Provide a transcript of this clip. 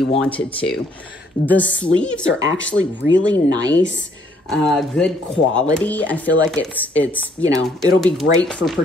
Wanted to. The sleeves are actually really nice, good quality. I feel like it's, you know, it'll be great for